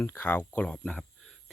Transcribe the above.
ขาวกรอบนะครับ